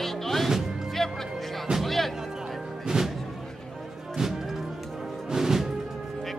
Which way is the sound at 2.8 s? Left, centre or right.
Centre.